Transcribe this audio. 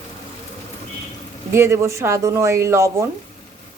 দিয়ে দেবো স্বাদ অনুযায়ী লবণ।